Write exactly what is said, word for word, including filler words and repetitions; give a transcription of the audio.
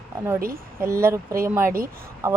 ನೋಡಿ, ಎಲ್ಲರೂ ಪ್ರೇ ಮಾಡಿ.